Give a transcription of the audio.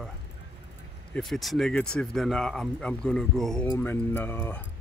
If it's negative, then I'm gonna go home and.